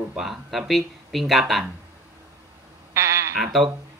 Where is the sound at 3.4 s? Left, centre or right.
Centre.